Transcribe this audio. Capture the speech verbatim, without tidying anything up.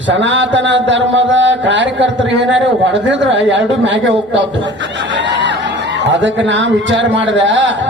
ಸನಾತನ ಧರ್ಮದ ಕಾರ್ಯಕರ್ತರು ಏನಾರ ಹೊಡೆದಿದ್ರ ಎರಡು ಮ್ಯಾಗೆ ಹೋಗ್ತಾವ್. ಅದಕ್ಕೆ ನಾ ವಿಚಾರ ಮಾಡಿದೆ.